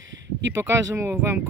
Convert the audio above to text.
І покажемо вам.